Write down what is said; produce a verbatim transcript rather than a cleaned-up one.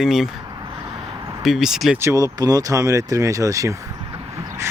İneyim. Bir bisikletçi bulup bunu tamir ettirmeye çalışayım.